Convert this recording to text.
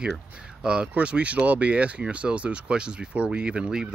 Here. Of course, we should all be asking ourselves those questions before we even leave.